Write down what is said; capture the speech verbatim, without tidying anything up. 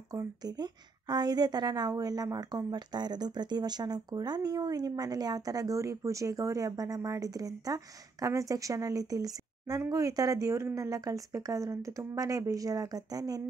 ಮಾಡ್ಕೊತೀವಿ. ಇದೇ ಥರ ನಾವು ಎಲ್ಲ ಮಾಡ್ಕೊಂಡು ಬರ್ತಾ ಇರೋದು ಪ್ರತಿ ವರ್ಷವೂ ಕೂಡ. ನೀವು ನಿಮ್ಮ ಮನೇಲಿ ಯಾವ ಥರ ಗೌರಿ ಪೂಜೆ, ಗೌರಿ ಹಬ್ಬನ ಮಾಡಿದ್ರಿ ಅಂತ ಕಮೆಂಟ್ ಸೆಕ್ಷನಲ್ಲಿ ತಿಳಿಸಿ. ನನಗೂ ಈ ಥರ ದೇವ್ರನ್ನೆಲ್ಲ ಕಳಿಸ್ಬೇಕಾದ್ರಂತೂ ತುಂಬಾ ಬೇಜಾರಾಗತ್ತೆ. ನಿನ್ನೆ.